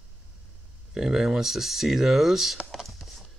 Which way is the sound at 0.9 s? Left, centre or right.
Centre.